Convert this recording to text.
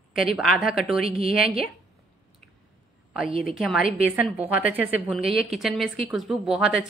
करीब आधा कटोरी घी है ये। और ये देखिए हमारी बेसन बहुत अच्छे से भुन गई है। किचन में इसकी खुशबू बहुत अच्छी।